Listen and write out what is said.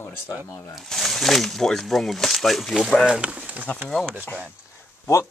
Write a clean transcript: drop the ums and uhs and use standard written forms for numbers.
With the state of my van. What do you mean, what is wrong with the state of your van? There's nothing wrong with this van. What?